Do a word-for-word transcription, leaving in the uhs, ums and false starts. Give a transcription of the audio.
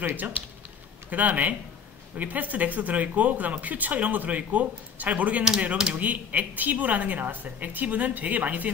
들어있죠? 그 다음에 여기 past, next 들어있고, 그 다음에 future 이런 거 들어있고, 잘 모르겠는데 여러분, 여기 active라는 게 나왔어요. active는 되게 많이 쓰이는.